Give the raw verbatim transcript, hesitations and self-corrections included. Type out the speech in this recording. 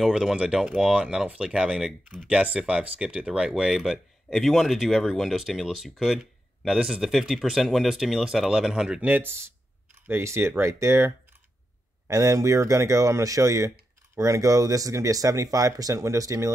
Over the ones I don't want, and I don't feel like having to guess if I've skipped it the right way, but if you wanted to do every window stimulus, you could. Now this is the fifty percent window stimulus at eleven hundred nits. There you see it right there. And then we are gonna go, I'm gonna show you, we're gonna go, this is gonna be a seventy-five percent window stimulus.